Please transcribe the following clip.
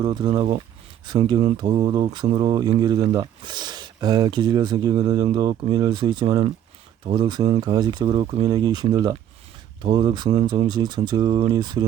드러나고 성격은 도덕성으로 연결이 된다. 기질과 성격은 어느 정도 꾸며낼 수 있지만은 도덕성은 가식적으로 꾸며내기 힘들다. 도덕성은 조금씩 천천히 수련.